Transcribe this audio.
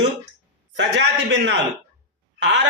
సజాతి భిన్నాలు.